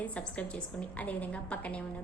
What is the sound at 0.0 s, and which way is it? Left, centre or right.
A woman's voice, left.